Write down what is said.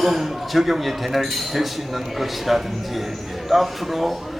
적용이 될 수 있는 것이라든지 또 앞으로.